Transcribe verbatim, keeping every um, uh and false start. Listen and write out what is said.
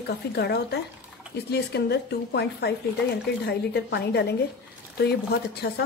काफ़ी गाढ़ा होता है, इसलिए इसके अंदर two point five litre यानी कि ढाई लीटर पानी डालेंगे तो ये बहुत अच्छा सा।